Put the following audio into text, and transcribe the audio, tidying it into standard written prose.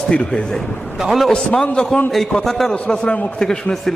অস্থির হয়ে যায়। তাহলে ওসমান যখন এই কথাটা রাসূলুল্লাহ মুখ থেকে শুনেছিলেন।